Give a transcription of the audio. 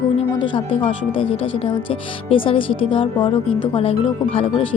ঘুগনির মধ্যে সবথেকে অসুবিধা যেটা, সেটা হচ্ছে প্রেসারে সিটি দেওয়ার পরও কিন্তু কলাইগুলো খুব ভালো করে।